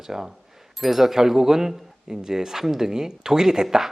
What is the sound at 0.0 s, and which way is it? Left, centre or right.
Speech, centre.